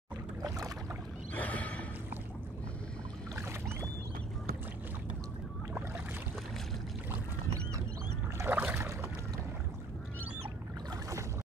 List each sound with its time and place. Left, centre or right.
1.3 s neigh: left
8.5 s boat: right
8.7 s boat: right